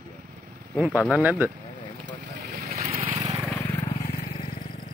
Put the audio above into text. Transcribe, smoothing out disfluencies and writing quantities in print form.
උන් පන්නන්නේ නැද්ද? නෑ නෑ, එහෙම පන්නන්නේ.